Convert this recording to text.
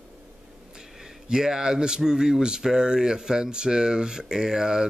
Yeah, and this movie was very offensive, and